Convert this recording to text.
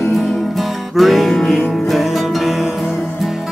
Bringing them in.